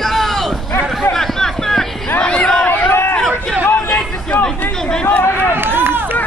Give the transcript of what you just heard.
Back, back, back! Go, Nathan, go, Nathan, go!